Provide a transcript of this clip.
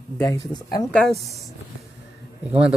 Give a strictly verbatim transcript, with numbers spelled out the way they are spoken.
Biyahe sa angkas. Ikaw man.